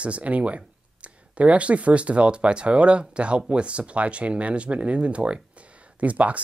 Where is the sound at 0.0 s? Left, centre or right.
Right.